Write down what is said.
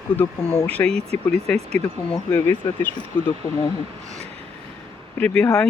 Допомогу. Ще їй ці поліцейські допомогли визвати швидку допомогу. Прибігає.